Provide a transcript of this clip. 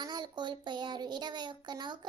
కోల్పోయారు. 21 నౌకలు.